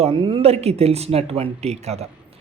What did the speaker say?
అందరికీ తెలిసినటువంటి కథ.